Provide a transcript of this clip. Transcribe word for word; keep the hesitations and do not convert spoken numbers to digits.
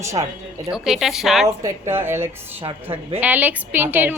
Shirt এটা। Okay, এটা shirt। Soft একটা অ্যালেক্স শার্ট থাকবে। অ্যালেক্স প্রিন্টের।